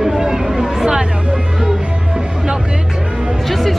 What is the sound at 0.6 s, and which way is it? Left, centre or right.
Hubbub, centre.